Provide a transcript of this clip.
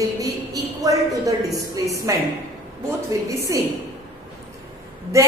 Will be equal to the displacement. Both will be same. Then